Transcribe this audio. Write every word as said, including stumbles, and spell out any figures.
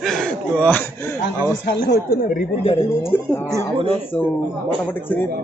To abono chwng motamoti chini.